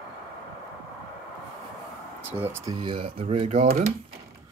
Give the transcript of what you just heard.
So that's the rear garden.